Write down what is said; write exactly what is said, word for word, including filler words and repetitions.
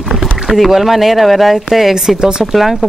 Y de igual manera, ¿verdad? Este exitoso plan.